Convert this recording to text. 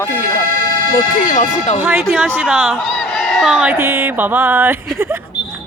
먹히지 맙시다. 우리. 화이팅 합시다. 포항 화이팅. 바이바이.